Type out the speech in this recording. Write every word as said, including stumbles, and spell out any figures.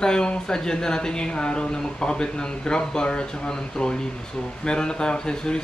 Tayo sa agenda natin ngayong araw na magpakabit ng grab bar at saka ng trolley. No? So, meron na tayong accessories.